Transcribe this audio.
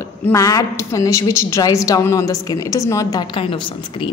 matte finish which dries down on the skin. It is not that kind of sunscreen.